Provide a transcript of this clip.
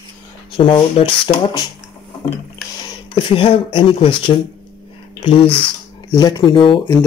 So now let's start. If you have any question, please let me know in the